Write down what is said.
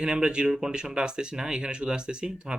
এখানে আমরা জিরোর কন্ডিশনটা আসতেছি না, এখানে শুধু আসতেছি।